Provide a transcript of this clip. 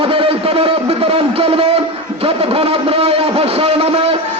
আমাদের এই তবারক বিতরণ চলবে যতক্ষণ আপনারা এই আফাসার নামে।